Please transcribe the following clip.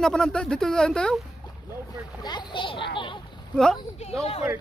Napanan dito tayo tayo? That's it. Ha?